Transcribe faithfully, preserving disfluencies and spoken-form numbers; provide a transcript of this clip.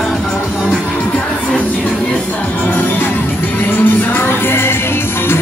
God sent you his love. Everything's okay.